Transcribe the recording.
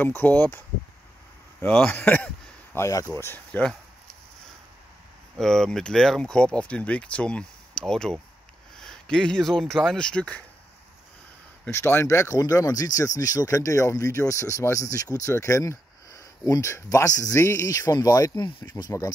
Korb. Ja, ah ja gut. Gell? Mit leerem Korb auf den Weg zum Auto. Gehe hier so ein kleines Stück den steilen Berg runter. Man sieht es jetzt nicht so, kennt ihr ja auf den Videos, ist meistens nicht gut zu erkennen. Und was sehe ich von Weitem? Ich muss mal ganz